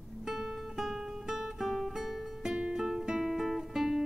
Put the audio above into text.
(no speech)